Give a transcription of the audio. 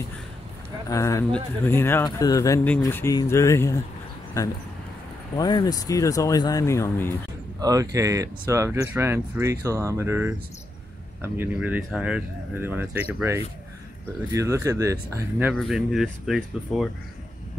And we now have the vending machines over here. And why are mosquitoes always landing on me? Okay, so I've just ran 3 kilometers. I'm getting really tired. I really want to take a break. But would you look at this? I've never been to this place before.